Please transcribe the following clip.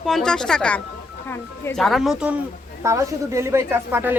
50 টাকা। যারা নতুন তারা শুধু ডেলিভারি চার্জ পাঠালে।